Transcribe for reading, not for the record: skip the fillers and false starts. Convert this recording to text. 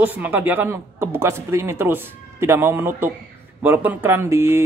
Maka dia akan kebuka seperti ini terus, tidak mau menutup. Walaupun keran di